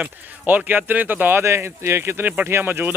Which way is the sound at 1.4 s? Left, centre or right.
Right.